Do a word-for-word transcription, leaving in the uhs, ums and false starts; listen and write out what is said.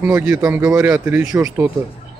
Многие там говорят, или еще что-то.